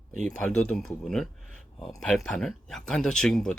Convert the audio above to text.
이 발돋움 부분을 발판을 약간 더 지금보다.